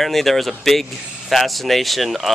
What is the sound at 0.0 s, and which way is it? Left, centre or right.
Speech, centre.